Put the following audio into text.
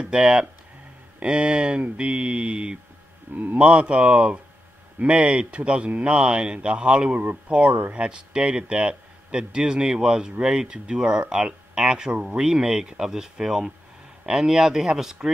That in the month of May 2009, the Hollywood Reporter had stated that Disney was ready to do an actual remake of this film. And yeah, they have a